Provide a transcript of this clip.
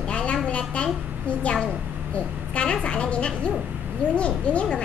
Dalam bulatan hijau ini. Okey, sekarang soalan dia nak U. Union. Union.